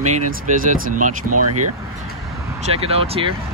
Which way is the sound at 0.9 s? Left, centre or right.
Right.